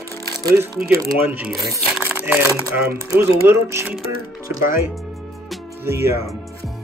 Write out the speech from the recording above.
At least we get one GX, and it was a little cheaper to buy the